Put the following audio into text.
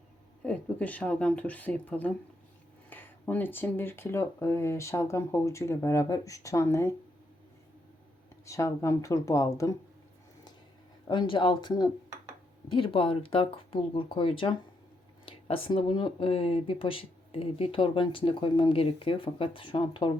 Evet, bugün şalgam turşusu yapalım. Onun için 1 kilo şalgam havucuyla beraber 3 tane şalgam turbu aldım. Önce altına bir bardak bulgur koyacağım. Aslında bunu bir poşet, bir torbanın içinde koymam gerekiyor. Fakat şu an torba